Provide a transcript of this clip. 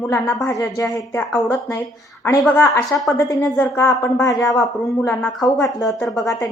मुलांना भाज्या ज्या आहेत त्या आवडत नाहीत. आणि बघा, अशा पद्धतीने जर का आपण भाज्या वापरून मुलांना खाऊ घातलं तर बघा.